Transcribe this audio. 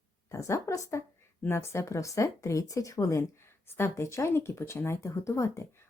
Та запросто, на все про все 30 хвилин. Ставте чайник і починайте готувати.